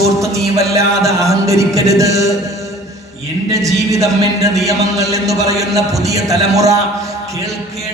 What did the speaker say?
ഓർത്ത് നീ വല്ലാതെ അഹങ്കരിക്കരുത്. എന്റെ ജീവിതം എന്റെ നിയമങ്ങൾ എന്ന് പറയുന്ന പുതിയ തലമുറ കേൾക്കേണ്ട.